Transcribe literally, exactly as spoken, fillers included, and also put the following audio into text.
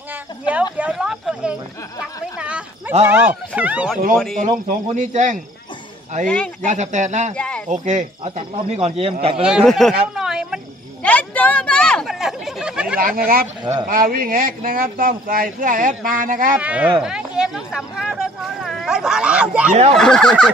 เดี๋ยวเดี๋ยวรอบตัวเองยังไม่นะ เอาเอาตกลงตกลงสองคนนี้แจ้ง ไอ้ยาเสพติดนะ โอเคเอาจัดรอบนี้ก่อนเจมส์จัดไปเลย เร็วหน่อยมัน เด็ดดูบ้าง ทีหลังนะครับ มาวิ่งเอ็กนะครับ ต้องใส่เสื้อเอสมานะครับ เออ เกมต้องสัมภาษณ์ด้วยเพราะอะไร ไปพอแล้ว เดี๋ยว